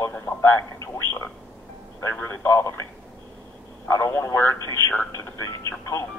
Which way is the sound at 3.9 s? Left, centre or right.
Left.